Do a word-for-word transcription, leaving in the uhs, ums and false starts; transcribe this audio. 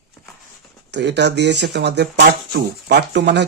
তো এটা দিয়েছে তোমাদের part two. Part two মানে।